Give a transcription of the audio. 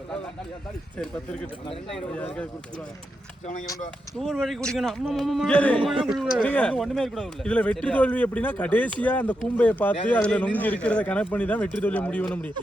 சரி, 10 இருக்கட்டும். யாருக்காவது கொடுத்துருவாங்க. தூர் வழி குடிக்கணும். ஒண்ணுமே இருக்கக்கூடாது. இதுல வெற்றி தோல்வி எப்படின்னா, கடைசியா அந்த கூம்பையை பார்த்து அதுல நொங்கு இருக்கிறத கணக்கு பண்ணி தான் வெற்றி தோல்வியை முடிவு பண்ண முடியும்.